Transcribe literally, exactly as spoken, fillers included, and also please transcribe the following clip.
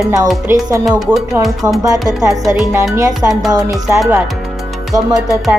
ના ઓપરેશનો, ગોઠણ, ખંભા તથા શરીરના અન્ય સાંધાઓની સારવાર, કમર તથા.